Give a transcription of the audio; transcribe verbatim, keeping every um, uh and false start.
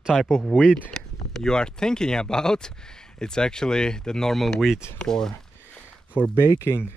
Type of wheat you are thinking about. It's actually the normal wheat for for baking.